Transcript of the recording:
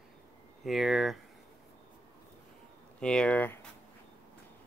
Here. Here.